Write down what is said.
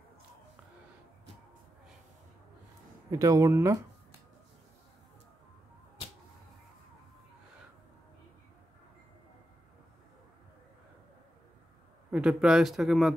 এটা ওড়না, এটা প্রাইস থাকে মাত্র।